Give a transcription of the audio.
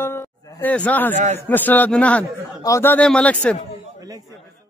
اعزاز، مسټر عدنان، او دا د ملک صاحب.